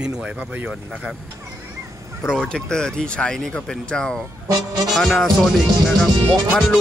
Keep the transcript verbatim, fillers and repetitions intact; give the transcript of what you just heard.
มีหน่วยภาพยนตร์นะครับ โปรเจคเตอร์ที่ใช้นี่ก็เป็นเจ้า Panasonic นะครับ หกพัน ลู